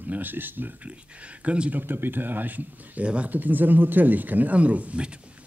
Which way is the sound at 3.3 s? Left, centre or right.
Right.